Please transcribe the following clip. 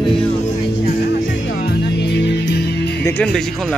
দেখলেন বেশিক্ষণ।